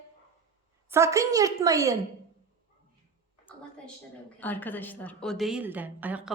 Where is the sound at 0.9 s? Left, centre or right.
Centre.